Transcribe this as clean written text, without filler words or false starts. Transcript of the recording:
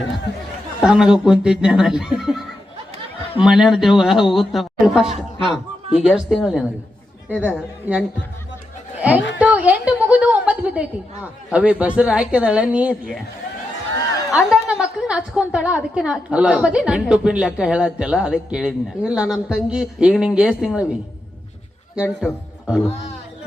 ತನಗ ಕುಂತಿದ್ ನಾನಲ್ಲಿ ಮನ್ಯಾನ ದೇವ ಹೋಗುತ್ತ. ಫಸ್ಟ್. ಹಾ. ಈಗ ಎಷ್ಟು ತಿಂಗಳು ನಿನಗ? ಇದು 8. 8 8 ಮುಗಿದು 9 ಬಿದ್ದೈತಿ. ಅವೇ ಬಸರು ಹಾಕಿದಳ ನೀ ಇದೆಯಾ? ಅಂದ್ರ ನಮ್ಮ ಮಕ್ಳನ್ನ ಹಚ್ಕೊಂತಾಳ, ಅದಕ್ಕೆ ನಾ ಬದ್ಲಿ ನಾನ್ ಅಲ್ಲ, pin to pin ಲೆಕ್ಕ ಹೇಳತ್ತಿಲ್ಲ, ಅದಕ್ಕೆ ಕೇಳಿದ್ನ. ಇಲ್ಲ, ನಮ್ಮ ತಂಗಿ. ಈಗ ನಿಂಗೆ ಎಷ್ಟು ತಿಂಗಳವಿ? 8. ಅಲ್ಲ.